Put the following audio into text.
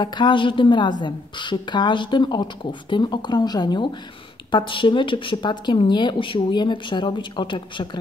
Za każdym razem, przy każdym oczku w tym okrążeniu patrzymy, czy przypadkiem nie usiłujemy przerobić oczek